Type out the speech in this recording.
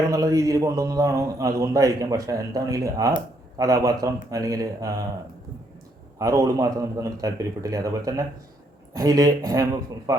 എന്നുള്ള രീതിയിൽ കൊണ്ടുവന്നതാണോ അതുകൊണ്ടായിരിക്കാം. പക്ഷേ എന്താണെങ്കിലും ആ കഥാപാത്രം അല്ലെങ്കിൽ ആ റോള് മാത്രം നമുക്ക് അങ്ങോട്ട് താല്പര്യപ്പെട്ടില്ല. അതുപോലെ തന്നെ അതിൽ.